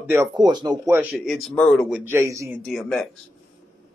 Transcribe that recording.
There, of course, no question, it's Murder with Jay-Z and DMX.